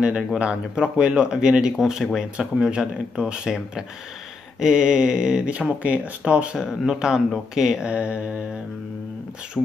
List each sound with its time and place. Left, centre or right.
0.4 s speech: centre
5.5 s speech: right
7.9 s speech: right